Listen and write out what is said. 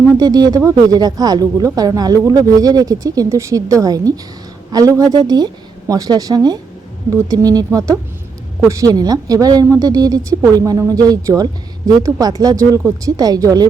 মধ্যে দিয়ে দেবো ভেজে রাখা আলুগুলো, কারণ আলুগুলো ভেজে রেখেছি কিন্তু সিদ্ধ হয়নি। আলু ভাজা দিয়ে মশলার সঙ্গে 2-3 মিনিট মতো কষিয়ে নিলাম। এবার এর মধ্যে দিয়ে দিচ্ছি পরিমাণ অনুযায়ী জল। যেহেতু পাতলা ঝোল করছি তাই জলের